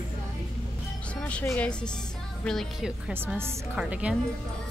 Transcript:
Just want to show you guys this really cute Christmas cardigan.